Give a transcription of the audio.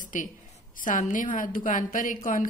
सामने वहां दुकान पर एक कौन।